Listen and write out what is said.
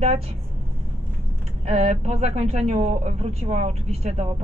Widać. Po zakończeniu wróciła oczywiście do